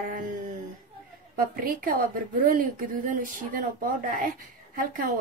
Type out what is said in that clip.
Paprika, waa barbarooniga gaduudan oo shiidan oo powder ah. Halkan.